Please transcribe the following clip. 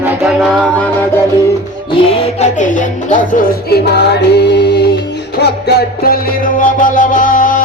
ಗಣಮನದಲ್ಲಿ ಏಕತೆಯನ್ನ ಸೃಷ್ಟಿ ಮಾಡಿ, ಒಗ್ಗಟ್ಟಲ್ಲಿರುವ ಬಲವ.